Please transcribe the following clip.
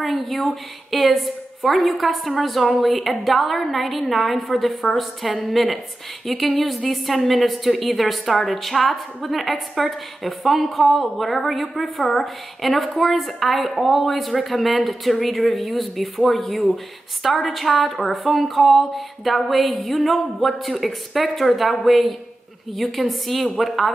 You is for new customers only, $1.99 for the first 10 minutes. You can use these 10 minutes to either start a chat with an expert, a phone call, whatever you prefer. And of course, I always recommend to read reviews before you start a chat or a phone call. That way you know what to expect, or that way you can see what